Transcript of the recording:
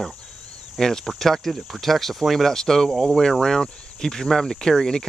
And it's protected. It protects the flame of that stove all the way around, keeps you from having to carry any